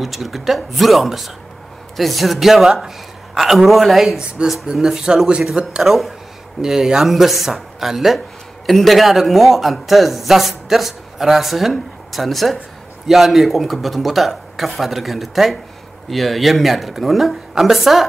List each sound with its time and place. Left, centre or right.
0.0 s a man's voice: centre
4.4 s speech: centre
5.8 s a man's voice: centre